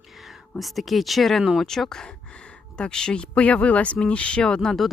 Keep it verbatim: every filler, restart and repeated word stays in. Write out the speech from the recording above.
Ось такий череночок. Так що появилась мені ще одна додаткова.